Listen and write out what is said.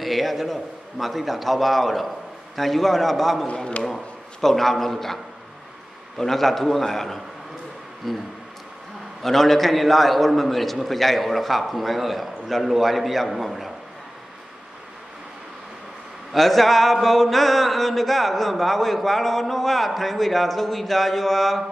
အဲယတလော မသိတာထောက်ပါတော့ တန်ယူရတာဘာမှလောလော ပုဏ္ဏားနော် သူက ပုဏ္ဏားသာထူးနာရနော်။ အနော် လခဲနေလာ အော်မမဲ ချမဖကြရ အော်ခါဖုံဝိုင်းရ လာလောရမရဘူးမလား။ အစာပုဏ္ဏားအန္တကကံဘာဝေခွာလောနောက ထိုင်ဝိဒါသုဝိတာယော။